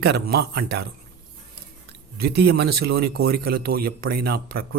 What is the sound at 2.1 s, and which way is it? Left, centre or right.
A man's voice, right.